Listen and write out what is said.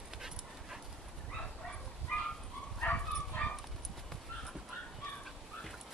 (no speech)